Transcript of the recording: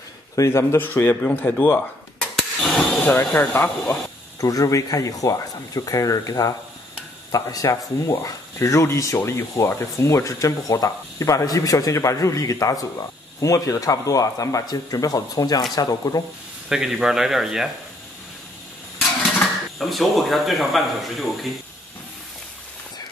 所以咱们的水也不用太多啊。接下来开始打火，煮至微开以后啊，咱们就开始给它打一下浮沫。这肉粒小了以后啊，这浮沫是真不好打，一不小心就把肉粒给打走了。浮沫撇的差不多啊，咱们把准备好的葱酱下到锅中，再给里边来点盐，咱们小火给它炖上半个小时就 OK。